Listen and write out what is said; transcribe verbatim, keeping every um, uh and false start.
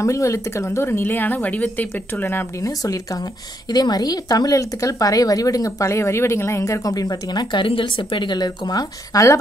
தமிழ் எழுத்துக்கள் வந்து ஒரு நிலையான வடிவத்தை பெற்றுள்ளன அப்படின்னு சொல்லியிருக்காங்க. இதே மாதிரி தமிழ் எழுத்துக்கள் பழைய வரிவடிங்க பழைய வரிவடிங்கள்லாம் எங்க இருக்கும் அப்படின்னு பார்த்தீங்கன்னா கருங்கல் செப்பேடுகள் இருக்குமா. நல்லா.